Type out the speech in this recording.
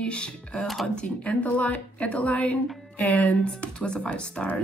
Haunting Adeline, and it was a 5-star.